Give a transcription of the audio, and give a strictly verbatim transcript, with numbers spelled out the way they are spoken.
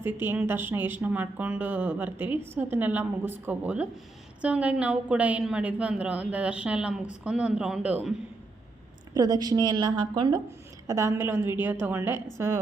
ಸ್ಥಿತಿ ಹೆಂಗೆ ದರ್ಶನ ಗಿರ್ಶನ ಮಾಡಿಕೊಂಡು ಬರ್ತೀವಿ. ಸೊ ಅದನ್ನೆಲ್ಲ ಮುಗಿಸ್ಕೋಬೋದು. ಸೊ ಹಂಗಾಗಿ ನಾವು ಕೂಡ ಏನು ಮಾಡಿದ್ವಿ ಅಂದ್ರೆ, ಒಂದು ದರ್ಶನ ಎಲ್ಲ ಮುಗಿಸ್ಕೊಂಡು ಒಂದು ರೌಂಡು ಪ್ರದಕ್ಷಿಣೆ ಎಲ್ಲ ಹಾಕ್ಕೊಂಡು ಅದಾದಮೇಲೆ ಒಂದು ವಿಡಿಯೋ ತೊಗೊಂಡೆ. ಸೊ.